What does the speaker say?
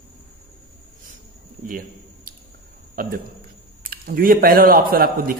ये अब देखो जो ये पहला वाला ऑप्शन आपको दिख